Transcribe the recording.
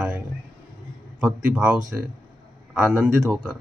भक्ति भाव से आनंदित होकर।